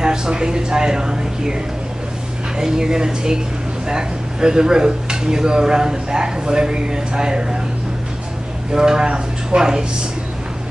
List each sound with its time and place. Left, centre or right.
0.0 s speech: centre
8.7 s speech: centre